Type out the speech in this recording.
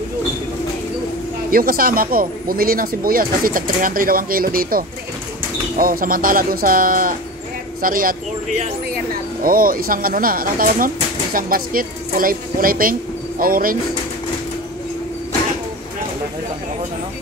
Yung kasama ko, bumili ng sibuyas kasi tag 300 daw ang kilo dito. Oh, samantala doon sa Riyadh. Oh, isang ano na, anong tawag nun? Isang basket, kulay pink, orange. Wala na isang kahon, ano?